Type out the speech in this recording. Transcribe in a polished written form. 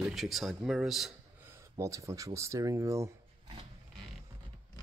Electric side mirrors, multifunctional steering wheel.